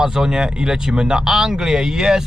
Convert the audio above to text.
Amazonie i lecimy na Anglię. Jest!